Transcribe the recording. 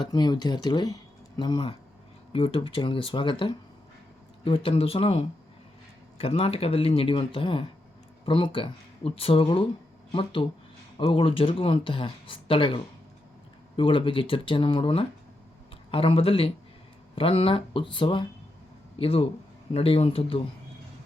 ಆತ್ಮೀಯ ವಿದ್ಯಾರ್ಥಿಗಳೇ, ನಮ್ಮ ಯೂಟ್ಯೂಬ್ ಚಾನಲ್ಗೆ ಸ್ವಾಗತ. ಇವತ್ತಿನ ದಿವಸ ನಾವು ಕರ್ನಾಟಕದಲ್ಲಿ ನಡೆಯುವಂತಹ ಪ್ರಮುಖ ಉತ್ಸವಗಳು ಮತ್ತು ಅವುಗಳು ಜರುಗುವಂತಹ ಸ್ಥಳಗಳು, ಇವುಗಳ ಬಗ್ಗೆ ಚರ್ಚೆಯನ್ನು ಮಾಡೋಣ. ಆರಂಭದಲ್ಲಿ ರನ್ನ ಉತ್ಸವ, ಇದು ನಡೆಯುವಂಥದ್ದು.